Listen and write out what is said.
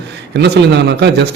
என்ன சொல்லியிருந்தாங்கனாக்கா, ஜஸ்ட்